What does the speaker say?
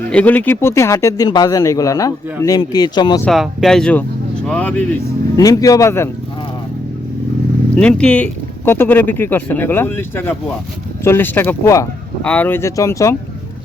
এগুলি কি প্রতি হাটের দিন বাজেন এগুলা না? নিমকি, চমোসা, পেঁয়াজু সবই বেশি। নিমকিও বাজেন? হ্যাঁ। নিমকি কত করে বিক্রি করছেন এগুলা? 40 টাকা পোয়া। 40 টাকা পোয়া। আর ওই যে চমচম?